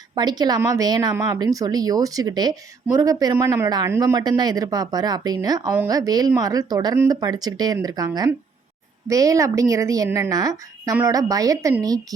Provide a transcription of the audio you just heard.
படிக்கலாமா வேணாமா அப்படின்னு சொல்லி யோசிச்சுக்கிட்டே முருகப்பெருமான் நம்மளோட அன்பை மட்டும்தான் எதிர்பார்ப்பாரு அப்படின்னு அவங்க வேல்மாறல் தொடர்ந்து படிச்சுக்கிட்டே இருந்திருக்காங்க. வேல் அப்படிங்கிறது என்னென்னா நம்மளோட பயத்தை நீக்கி.